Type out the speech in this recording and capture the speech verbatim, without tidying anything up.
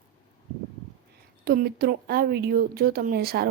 તો મિત્રો, આ વિડીયો જો તમને સારો